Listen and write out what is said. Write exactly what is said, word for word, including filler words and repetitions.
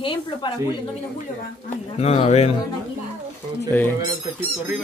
Ejemplo para Julio, no vino Julio, va. No, no vino. Sí.